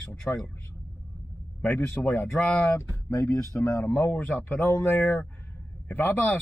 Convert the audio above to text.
trailers. Maybe it's the way I drive. Maybe it's the amount of mowers I put on there. If I buy a